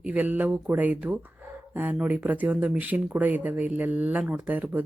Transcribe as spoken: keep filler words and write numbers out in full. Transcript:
ಇವೆಲ್ಲವೂ ಕೂಡ ಇದ್ವು. ಆ, ನೋಡಿ, ಪ್ರತಿಯೊಂದು ಮಿಷಿನ್ ಕೂಡ ಇದ್ದಾವೆ ಇಲ್ಲೆಲ್ಲ ನೋಡ್ತಾ ಇರ್ಬೋದು.